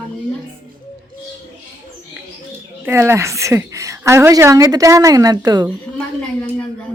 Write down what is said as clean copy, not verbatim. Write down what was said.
তেল আছে। আর হয়েছে ভাঙাইতে টাকা লাগে না তো।